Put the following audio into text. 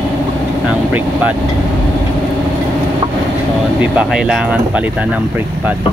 Ang brake pad. So hindi pa kailangan palitan ng brake pad.